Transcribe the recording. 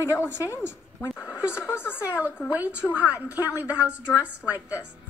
Think it'll change. When You're supposed to say I look way too hot and can't leave the house dressed like this.